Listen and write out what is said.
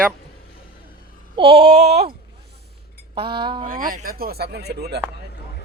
ครับ โอ้ ป้า เอาง่ายๆแต่โทรศัพท์ยังสะดุดอ่ะ